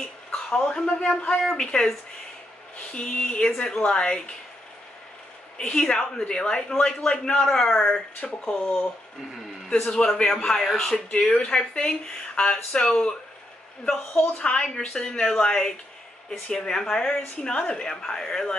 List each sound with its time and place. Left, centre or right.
0.3 s a sound: left
1.0 s a woman's voice: centre
1.4 s a woman's voice: centre
5.6 s a woman's voice: centre
8.2 s speech: left
9.8 s a woman's voice: centre
11.2 s a woman's voice: centre